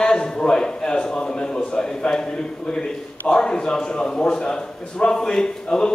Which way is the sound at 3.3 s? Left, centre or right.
Centre.